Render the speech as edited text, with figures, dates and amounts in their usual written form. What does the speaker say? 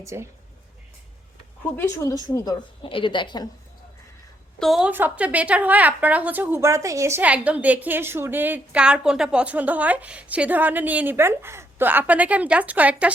যে খুবই সুন্দর সুন্দর, এই যে দেখেন। তো সবচেয়ে বেটার হয় আপনারা হচ্ছে হুবারাতে এসে একদম দেখে শুনে কার কোনটা পছন্দ হয় সে ধরনের নিয়ে নেবেন। তো আপনাদেরকে আমি জাস্ট কয়েকটা